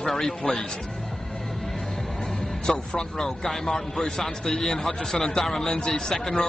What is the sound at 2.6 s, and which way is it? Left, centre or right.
Speech, left.